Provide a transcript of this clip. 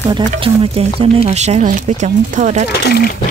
Và đất trong là chạy cho nên là sẽ lại cái chống thơ đất trong.